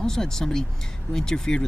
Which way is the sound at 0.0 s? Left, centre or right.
Centre.